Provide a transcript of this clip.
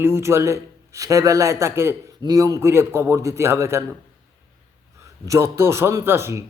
চলে, সে বেলায় তাকে নিয়ম করে কবর দিতে হবে কেন? যত সন্ত্রাসী।